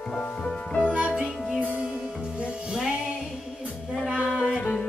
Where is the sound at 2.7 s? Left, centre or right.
Centre.